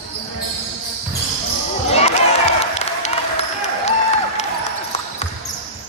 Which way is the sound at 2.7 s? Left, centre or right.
Centre.